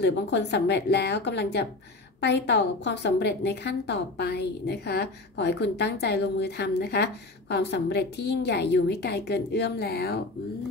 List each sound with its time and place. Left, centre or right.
0.0 s a woman's voice: left